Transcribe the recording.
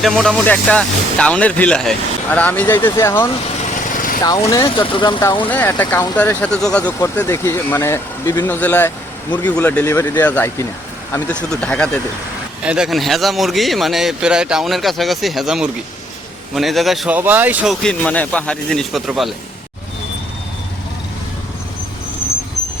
এটা মোটামুটি একটা টাউনের ফিল হয়। আর আমি যাইতেছি এখন টাউনে, চট্টগ্রাম টাউনে একটা কাউন্টারের সাথে যোগাযোগ করতে, দেখি মানে বিভিন্ন জেলায় মুরগিগুলো ডেলিভারি দেওয়া যায় কিনা। আমি তো শুধু ঢাকাতে দিই। এই দেখেন হেজা মুরগি, মানে প্রায় টাউনের কাছাকাছি হেজা মুরগি, মানে এই জায়গায় সবাই শৌখিন, মানে পাহাড়ি জিনিসপত্র পালে।